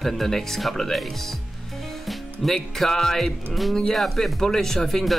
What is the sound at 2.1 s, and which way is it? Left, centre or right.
Speech, centre.